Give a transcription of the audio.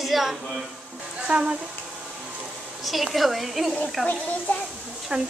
Ferme avec.